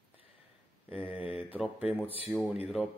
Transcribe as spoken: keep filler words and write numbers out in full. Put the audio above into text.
Eh, troppe emozioni, troppe.